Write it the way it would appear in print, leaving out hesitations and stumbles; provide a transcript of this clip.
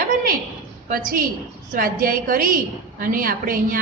બરાબર ને? પછી સ્વાધ્યાય કરી અને આપણે અહીંયા.